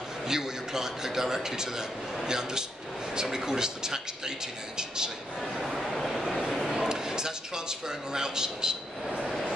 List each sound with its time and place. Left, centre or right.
0.3 s a man's voice: centre
5.4 s a sound: centre
6.9 s a man's voice: centre
9.2 s vehicle: centre